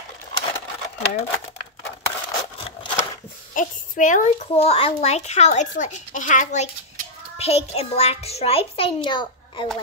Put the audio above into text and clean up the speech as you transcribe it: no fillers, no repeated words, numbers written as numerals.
It's really cool. I like how it's like it has like pink and black stripes. I know I like.